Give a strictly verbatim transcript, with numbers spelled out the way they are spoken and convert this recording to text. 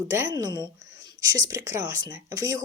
Буденному щось прекрасне. Ви його.